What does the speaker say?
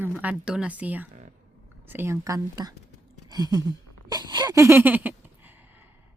Adto na siya sa iyang kanta.